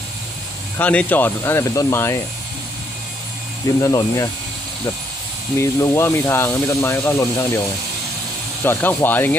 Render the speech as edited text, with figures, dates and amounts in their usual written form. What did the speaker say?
ข้างนี้จอดน่าจะเป็นต้นไม้ ริมถนนไง แบบ มีรั้วมีทางมีต้นไม้ก็ลนข้างเดียวไง จอดข้างขวาอย่างเงี้ย